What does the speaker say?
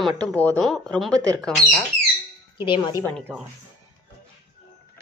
மட்டும் போதும், ரொம்ப திருக்க வேண்டாம். இதே மாதிரி பண்ணிக்கோங்க.